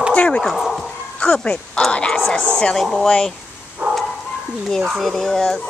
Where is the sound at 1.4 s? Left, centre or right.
Centre.